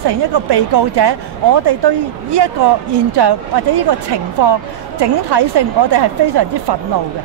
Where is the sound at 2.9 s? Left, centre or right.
Right.